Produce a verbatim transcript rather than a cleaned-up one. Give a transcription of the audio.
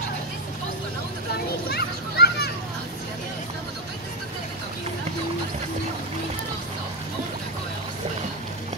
četrdeset posto na odabranu obuću za školarce. Akcija traje samo do petnaestog devetog i zato brzo svi u Pina Rosso. Ponuda koja osvaja.